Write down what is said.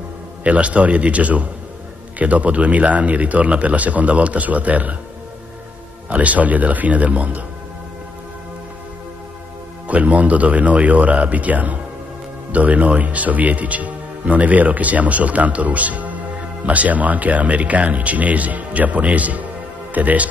È la storia di Gesù, che dopo 2000 anni ritorna per la seconda volta sulla terra, alle soglie della fine del mondo. Quel mondo dove noi ora abitiamo, dove noi, sovietici, non è vero che siamo soltanto russi, ma siamo anche americani, cinesi, giapponesi, tedeschi.